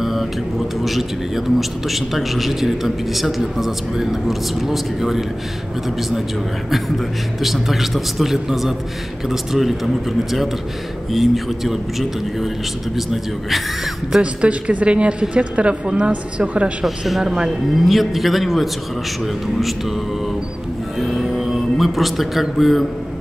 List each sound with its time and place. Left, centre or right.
0.0 s mantra: centre
0.8 s a man's voice: centre
11.1 s a man's voice: centre
14.2 s a woman's voice: right
16.8 s speech: centre
17.7 s a man's voice: centre
21.0 s speech: centre